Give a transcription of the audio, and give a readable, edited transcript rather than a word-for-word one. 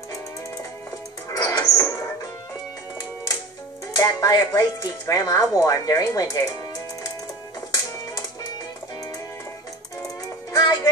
That fireplace keeps Grandma warm during winter. Hi,